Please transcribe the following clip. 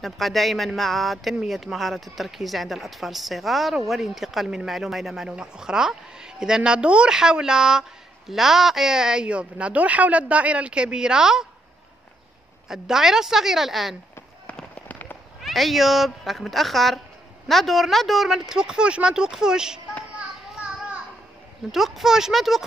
نبقى دائما مع تنمية مهارة التركيز عند الأطفال الصغار والانتقال من معلومة إلى معلومة أخرى. إذا ندور حول، لا أيوب، ندور حول الدائرة الكبيرة، الدائرة الصغيرة الآن. أيوب راك متأخر. ندور ندور، ما نتوقفوش ما نتوقفوش ما نتوقفوش ما نتوقفوش.